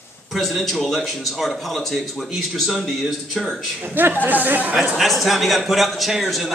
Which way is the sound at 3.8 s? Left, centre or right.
Right.